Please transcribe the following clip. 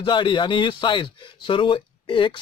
जाडी आणि ही साईज सर्व एक.